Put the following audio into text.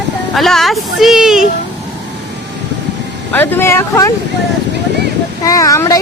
বলো আসছি। বলো তুমি এখন। হ্যাঁ, আমরা।